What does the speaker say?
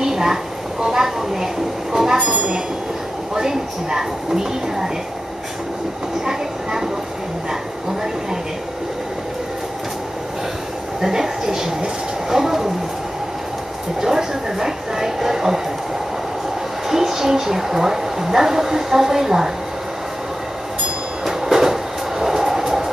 次は駒込、駒込。お出口は右側です。地下鉄南北線はお乗り換えです。 The next station is Komagome. The doors on the right side will open. Please change here for the Namboku Subway Line.